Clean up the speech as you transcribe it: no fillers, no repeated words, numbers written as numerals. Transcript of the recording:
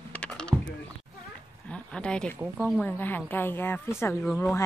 Ở đây thì cũng có nguyên cái hàng cây ra phía sau vườn luôn ha.